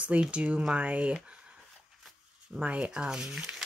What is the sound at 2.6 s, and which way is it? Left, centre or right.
Speech, centre.